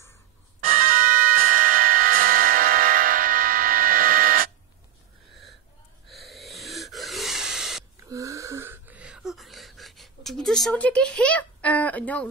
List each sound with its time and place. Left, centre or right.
0.8 s music: right
1.6 s music: right
6.0 s wheeze: centre
8.1 s a sound: centre